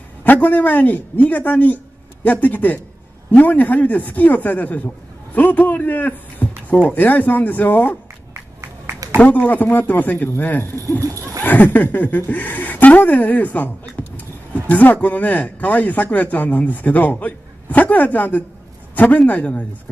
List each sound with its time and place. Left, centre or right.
0.2 s a man's voice: left
9.2 s a man's voice: left
14.7 s a man's voice: left